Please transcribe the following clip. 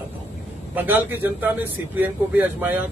हूं। बंगाल की जनता ने सीपीएम को भी आजमाया,